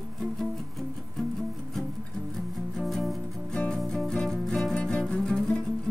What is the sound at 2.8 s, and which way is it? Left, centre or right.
Music, centre.